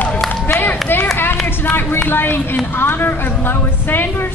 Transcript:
They're out here tonight relaying in honor of Lois Sanders.